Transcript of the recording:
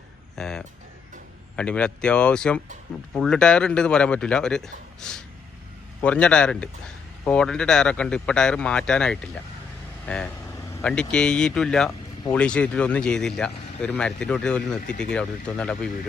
വണ്ടിമേൽ അത്യാവശ്യം full tyre ഉണ്ട് എന്ന് പറയാൻ പറ്റില്ല, ഒരു കുറഞ്ഞ ടയറുണ്ട്. ഫോർഡിന്റെ ടയറൊക്കെ ഉണ്ട്. ഇപ്പോൾ ടയർ മാറ്റാനായിട്ടില്ല. വണ്ടി കേകിയിട്ടില്ല, പോളിഷ് ചെയ്തിട്ടില്ല, ഒന്നും ചെയ്തില്ല. ഒരു മരത്തിന്റെ തൊട്ട് പോലും നിർത്തിയിട്ടെങ്കിൽ അവിടെ നിർത്തുന്നുണ്ട്. അപ്പോൾ ഈ വീഡിയോ.